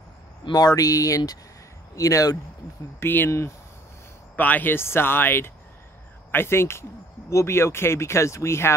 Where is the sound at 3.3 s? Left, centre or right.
Left.